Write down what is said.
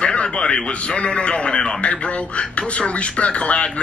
Everybody was going in on me. Hey, bro, put some respect on Act.